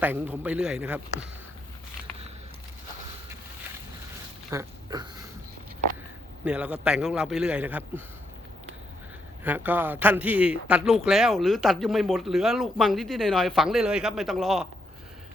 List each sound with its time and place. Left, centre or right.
0.0 s a man's voice: centre
4.5 s speech: centre
6.4 s a man's voice: centre
9.4 s a man's voice: centre